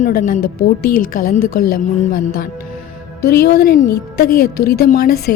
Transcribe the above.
அந்த போட்டியில் கலந்து கொள்ள முன் வந்தான். துரியோதனன் இத்தகைய துரிதமான